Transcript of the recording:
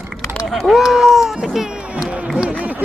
오, 어떡해.